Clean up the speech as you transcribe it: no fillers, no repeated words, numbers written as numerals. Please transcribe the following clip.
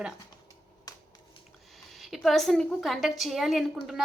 ఈ పర్సన్ మీకు కాంటాక్ట్ చేయాలి అనుకుంటున్నారు.